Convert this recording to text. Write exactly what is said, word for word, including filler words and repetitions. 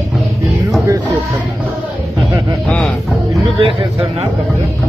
इन्नु base एथरना। हाँ। इन्नु base एथरना।